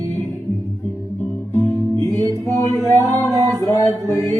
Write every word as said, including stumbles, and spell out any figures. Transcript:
І твоя незрадлива.